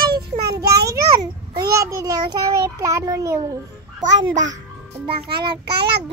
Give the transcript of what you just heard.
Ayos man, Jairon. Unya din na sa may plano niyo. Kuan ba? Bakalag-kalag.